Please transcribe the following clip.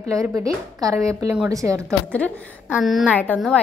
ഒരു പിടി കറിവേപ്പിലയും കൂടി ചേർത്ത് കൊടുത്തിട്ട് നന്നായിട്ടൊന്ന്.